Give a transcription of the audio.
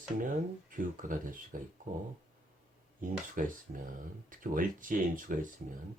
있으면 교육가가 될 수가 있고, 인수가 있으면, 특히 월지에 인수가 있으면.